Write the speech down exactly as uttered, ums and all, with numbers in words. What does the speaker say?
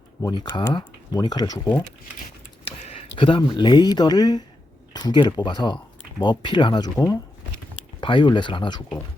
모니카, 모니카를 주고, 그 다음 레이더를 두 개를 뽑아서 머피를 하나 주고 바이올렛을 하나 주고.